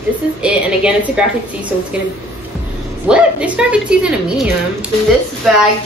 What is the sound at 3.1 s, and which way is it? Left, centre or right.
Speech, centre.